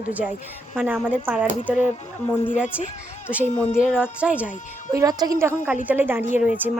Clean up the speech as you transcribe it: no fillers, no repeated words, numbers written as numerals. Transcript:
যাই, মানে আমাদের পাড়ার ভিতরে মন্দির আছে, তো সেই মন্দিরের রথটাই যাই। ওই রথটা কিন্তু এখন কালীতলায় দাঁড়িয়ে রয়েছে।